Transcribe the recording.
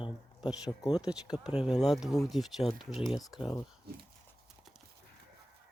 Перша коточка привела двох дівчат дуже яскравих.